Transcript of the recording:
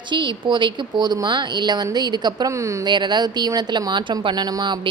இப்போதைக்கு போதுமா, இல்லை வந்து இதுக்கப்புறம் வேறு ஏதாவது தீவனத்தில் மாற்றம் பண்ணணுமா? அப்படி.